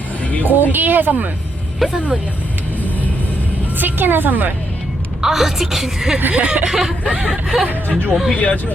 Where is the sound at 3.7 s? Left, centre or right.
Right.